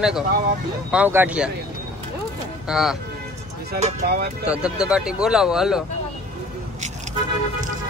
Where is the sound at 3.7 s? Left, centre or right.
Right.